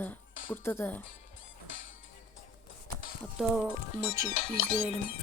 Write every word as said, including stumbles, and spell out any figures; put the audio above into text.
Burada da. Hatta o maçı izleyelim.